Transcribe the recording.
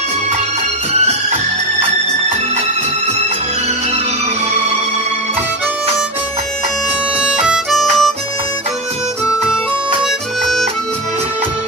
(no speech)